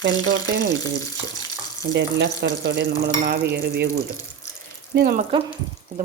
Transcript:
വെന്തോട്ടെ എന്ന് വിചാരിച്ച് അതിന്റെ എല്ലാ സ്ഥലത്തോടെയും നമ്മൾ ആവി കയറി വേകുമല്ലോ. ഇനി നമുക്ക് ഇത്.